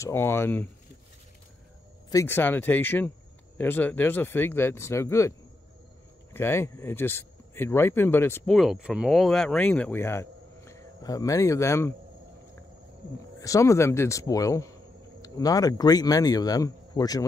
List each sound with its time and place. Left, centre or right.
0.0 s speech: centre
2.0 s speech: centre
6.3 s a man's voice: centre
13.4 s speech: centre